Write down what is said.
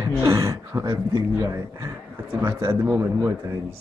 Everything dry. But at the moment, Malta is.